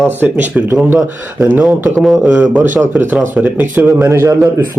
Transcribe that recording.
Rahatsız etmiş bir durumda. Neon takımı Barış Alper'i transfer etmek istiyor ve menajerler üstüne.